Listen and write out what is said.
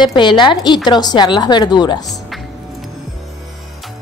De pelar y trocear las verduras.